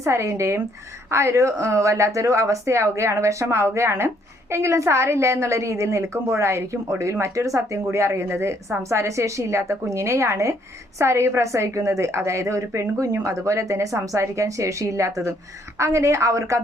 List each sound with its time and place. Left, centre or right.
0.0 s speech: right